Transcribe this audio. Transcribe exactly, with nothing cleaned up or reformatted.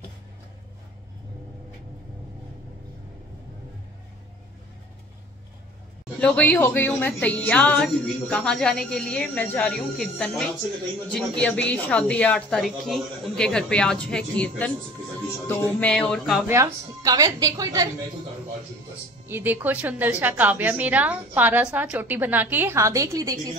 लो भाई, हो गई हूँ मैं तैयार। कहाँ जाने के लिए? मैं जा रही हूँ कीर्तन में, जिनकी अभी शादी है आठ तारीख की, उनके घर पे आज है कीर्तन। तो मैं और काव्या, काव्या देखो इधर, ये देखो सुंदर सा काव्या मेरा, पारा सा चोटी बना के। हाँ देख ली देख ली।